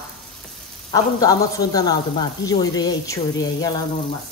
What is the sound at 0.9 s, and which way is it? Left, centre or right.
Speech, centre.